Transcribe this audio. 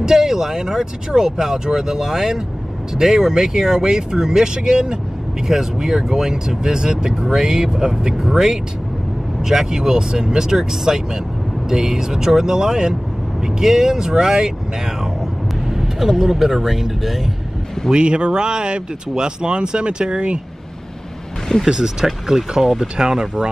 Day, Lionhearts. It's your old pal Jordan the Lion. Today we're making our way through Michigan because we are going to visit the grave of the great Jackie Wilson, Mr. Excitement. Days with Jordan the Lion begins right now. Got a little bit of rain today. We have arrived. It's Westlawn Cemetery. I think this is technically called the town of